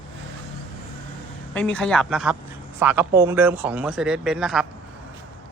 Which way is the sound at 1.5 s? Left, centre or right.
Centre.